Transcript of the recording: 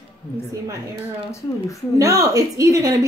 You see my arrow? No, it's either going to be.